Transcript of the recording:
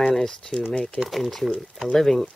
Plan is to make it into a living